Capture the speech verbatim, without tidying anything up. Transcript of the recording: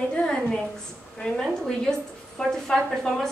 Made an experiment. We used forty-five performance.